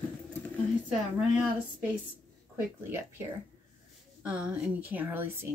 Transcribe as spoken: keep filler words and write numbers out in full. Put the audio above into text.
Like I said, I'm running out of space quickly up here, uh, and you can't hardly see.